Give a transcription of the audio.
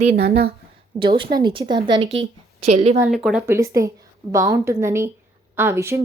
నాన్న, జ్యోత్స్న నిశ్చితార్థానికి చెల్లి వాళ్ళని కూడా పిలిస్తే బాగుంటుందని ఆ విషయం.